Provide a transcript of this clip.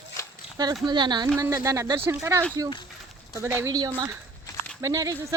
સરસ મજાના હનુમાન દાદાના દર્શન કરાવશું, તો બધા વિડીયોમાં બન્યા રહીજો.